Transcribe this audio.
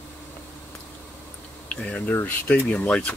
And there's stadium lights.